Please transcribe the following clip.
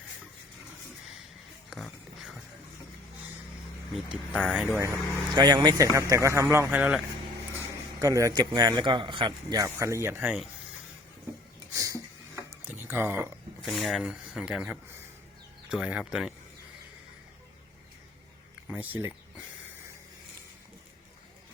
ก็ มีติดตาให้ด้วยครับ ก็ยังไม่เสร็จครับ แต่ก็ทำร่องให้แล้วแหละ ก็เหลือเก็บงานแล้วก็ขัดหยาบขัดละเอียดให้ ตัวนี้ก็เป็นงานเหมือนกันครับ สวยครับตัวนี้ ไม้ขี้เหล็ก